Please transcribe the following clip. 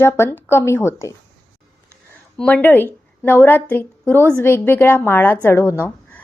पण कमी होते. मंडळी, नवरात्रीत रोज वेगवेगळ्या माळा चढवणं.